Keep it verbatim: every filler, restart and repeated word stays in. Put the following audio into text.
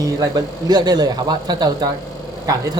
library เลือกได้เลยครับว่าถ้าเราจะกลั่นเอท